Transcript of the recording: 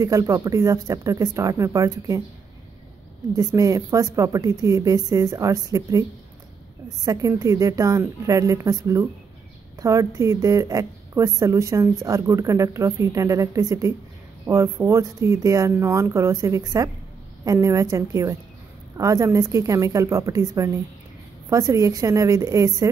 Physical properties आप chapter के start में पढ़ चुके हैं, जिसमें फर्स्ट प्रॉपर्टी थी bases are slippery, second थी they turn red litmus blue, third थी their aqueous solutions are good conductor of heat and electricity, और फोर्थ थी they are non corrosive except NaOH and KOH। आज हमने इसकी chemical properties पढ़नी। First reaction है with acid.